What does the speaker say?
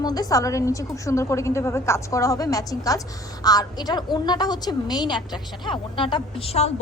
মধ্যে সালোয়ারের নিচে খুব সুন্দর করে কিন্তু এভাবে কাজ করা হবে, ম্যাচিং কাজ। আর এটার ওড়নাটা হচ্ছে মেইন অ্যাট্রাকশন। হ্যাঁ, ওড়নাটা বিশাল।